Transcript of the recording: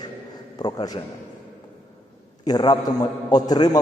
Прокаженим. І раптом ми отримали.